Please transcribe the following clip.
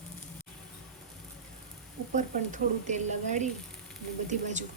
ઉપર પણ થોડું તેલ લગાડી અને બધી બાજુ.